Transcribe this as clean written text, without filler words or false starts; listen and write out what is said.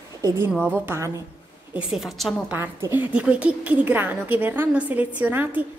E di nuovo pane. E se facciamo parte di quei chicchi di grano che verranno selezionati,